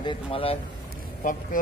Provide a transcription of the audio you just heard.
तुम्हाला फक्त.